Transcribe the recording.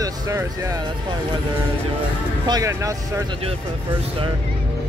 The starts, yeah, that's probably what they're doing. Probably gonna announce the starts. I'll do it for the first start.